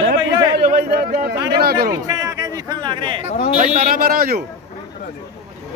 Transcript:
पीछे हो जाओ भाई, तंग ना करो। पीछे आके दिखण लग रहे। भाई, 12 12 हो जाओ।